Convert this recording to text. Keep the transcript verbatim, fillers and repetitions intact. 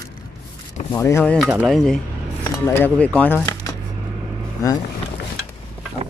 Bỏ đi thôi, chả lấy gì, lấy ra quý vị coi thôi. Đấy.